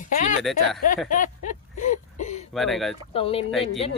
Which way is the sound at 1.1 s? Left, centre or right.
Left.